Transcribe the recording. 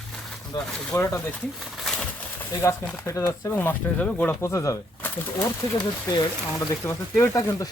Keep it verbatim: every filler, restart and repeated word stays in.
আমরা গোড়াটা দেখি, এই গাছ কিন্তু ফেটে যাচ্ছে এবং নষ্ট হয়ে যাবে, গোড়া পচে যাবে। কিন্তু ওর থেকে যে তেল আমরা দেখতে পাচ্ছি, তেলটা কিন্তু।